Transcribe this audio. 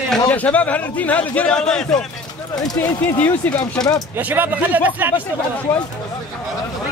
يا شباب هالرديم هذا ديروا بالكم أنتم. انت يوسف أبو شباب. يا شباب خلي بس شوي.